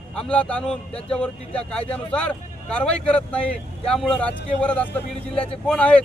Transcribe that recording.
अंमलात आणून त्यांच्यावरती त्या कायद्यानुसार कारवाई करत नाही. त्यामुळे राजकीय वरदहस्त बीड जिल्ह्याचे कोण आहेत?